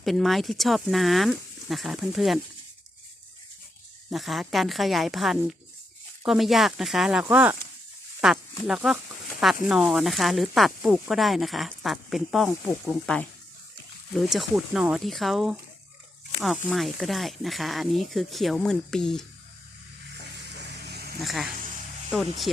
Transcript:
เป็นไม้ที่ชอบน้ำนะคะเพื่อนๆนะคะ การขยายพันธุ์ ก็ไม่ยากนะคะ เราก็ ตัดหน่อนะคะ หรือตัดปลูกก็ได้นะคะ ตัดเป็นป้องปลูกลงไป หรือจะขุดหน่อที่เขา ออกใหม่ก็ได้นะคะ อันนี้คือเขียวหมื่นปี นะคะ ต้นเขียว